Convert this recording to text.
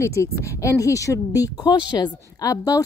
Politics and he should be cautious about.